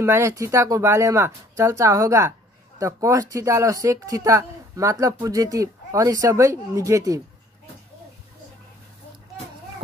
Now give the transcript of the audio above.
Minus थीटाको बारेमा चर्चा होगा। त कोस थीटा र सेक थीटा मात्र पोजिटिभ अनि सबै नेगेटिभ।